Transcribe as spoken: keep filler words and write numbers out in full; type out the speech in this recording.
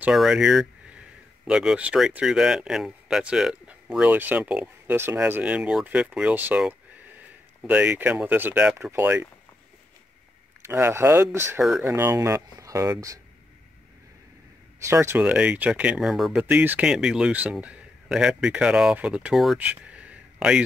Are right here. They'll go straight through that, and that's it. Really simple. This one has an inboard fifth wheel, so they come with this adapter plate. Uh, hugs, or uh, no, not hugs. Starts with a H, I can't remember, but these can't be loosened. They have to be cut off with a torch. I use